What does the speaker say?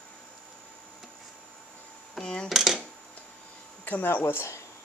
And come out with